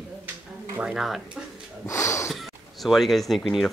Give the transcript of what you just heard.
Why not? So why do you guys think we need a